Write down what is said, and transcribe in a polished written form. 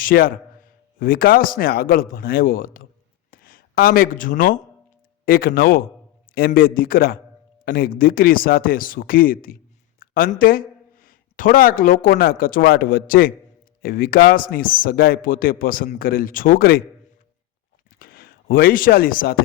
હોશિયાર વિકાસને આગળ ભણાવ્યો હતો. આમ એક જૂનો, એક નવો, એમ બે દીકરા અને એક દીકરી સાથે સુખી હતી. અંતે થોડાક લોકોના કચવાટ વચ્ચે એ વિકાસની સગાઈ પોતે પસંદ કરેલ છોકરી વૈશાલી સાથે.